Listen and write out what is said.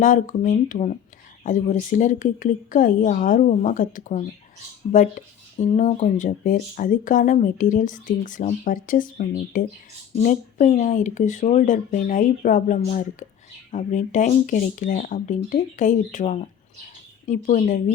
இருக்குமேன்னு தோணும். அது ஒரு சிலருக்கு கிளிக் ஆகி ஆர்வமாக கற்றுக்குவாங்க. பட் இன்னும் கொஞ்சம் பேர் அதுக்கான மெட்டீரியல்ஸ் திங்ஸ்லாம் பர்ச்சேஸ் பண்ணிவிட்டு நெக் பெயினாக இருக்குது, ஷோல்டர் பெயின், ஐ ப்ராப்ளமாக இருக்குது அப்படின்னு டைம் கிடைக்கல அப்படின்ட்டு கை விட்டுருவாங்க. இப்போது இந்த.